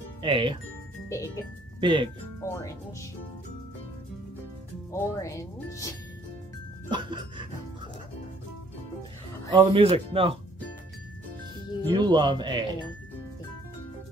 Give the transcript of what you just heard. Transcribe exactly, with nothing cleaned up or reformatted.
A. Big. Big. Orange. Orange. Oh, the music. No. You, you love a. A.